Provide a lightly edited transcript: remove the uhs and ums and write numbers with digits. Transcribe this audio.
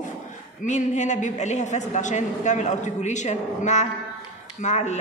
مين هنا بيبقى ليها facet عشان تعمل articulation مع.